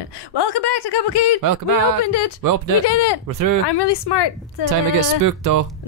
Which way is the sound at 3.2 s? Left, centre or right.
Right.